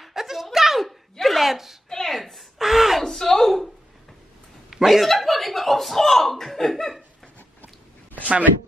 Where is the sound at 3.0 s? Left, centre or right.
Centre.